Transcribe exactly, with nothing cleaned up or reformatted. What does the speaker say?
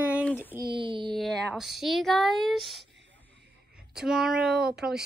And yeah, I'll see you guys tomorrow. I'll probably